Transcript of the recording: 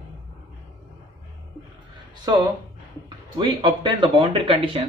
So we obtain the boundary conditions.